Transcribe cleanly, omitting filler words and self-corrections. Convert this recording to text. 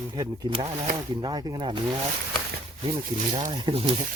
เห็ดมันกินได้นะมันกินได้ขึ้นขนาดนี้ครับ นี่มันกินไม่ได้ตรงนี้